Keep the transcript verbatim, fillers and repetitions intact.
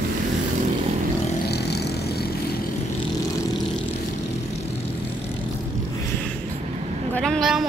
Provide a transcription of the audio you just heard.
गरम गरम।